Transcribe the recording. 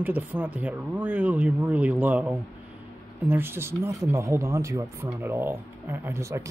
To the front, they get really, really low, and there's just nothing to hold on to up front at all. I